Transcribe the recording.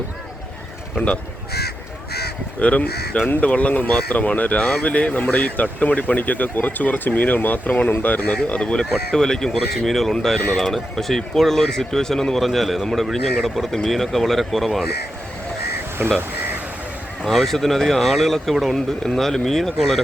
കണ്ട, വെറും 2 വള്ളങ്ങൾ മാത്രമാണ്. രാവിലെ നമ്മുടെ ഈ തട്ടുമടി പണിക്കൊക്കെ കുറച്ച് കുറച്ച് മീനുകൾ മാത്രമാണ് ഉണ്ടായിരുന്നത്. അതുപോലെ പട്ടുവലയ്ക്കും കുറച്ച് മീനുകൾ ഉണ്ടായിരുന്നതാണ്. പക്ഷേ ഇപ്പോഴുള്ള ഒരു സിറ്റുവേഷൻ എന്ന് പറഞ്ഞാൽ നമ്മുടെ വിഴിഞ്ഞം കടപ്പുറത്ത് മീനൊക്കെ വളരെ കുറവാണ്. കണ്ട, ആവശ്യത്തിനധികം ആളുകളൊക്കെ ഇവിടെ ഉണ്ട്, എന്നാലും മീനൊക്കെ വളരെ